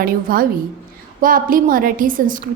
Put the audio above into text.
जाणीव व्हावी व आपली मराठी संस्कृती.